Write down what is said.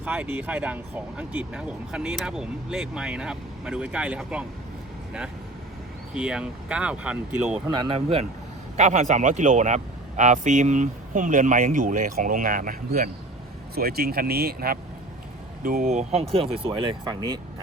ค่ายดีค่ายดังของอังกฤษนะครับผมคันนี้นะครับผมเลขไมล์นะครับ มาดูใกล้ๆเลยครับกล้อง นะ เพียง 9,000 กิโลเท่านั้นนะเพื่อน 9,300 กิโลนะครับฟิล์มหุ้มเรือนไมล์ยังอยู่เลยของโรงงานนะเพื่อน สวยจริงคันนี้นะครับ ดูห้องเครื่องสวยๆเลยฝั่งนี้